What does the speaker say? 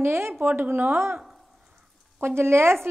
போட்டுக்கணும். கொஞ்சம் லேஸ்.